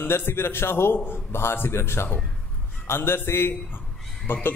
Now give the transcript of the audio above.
अंदर से भी रक्षा हो, बाहर से भी रक्षा हो। अंदर से भक्तों।